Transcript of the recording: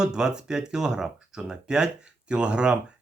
25 кг, що на 5 кг.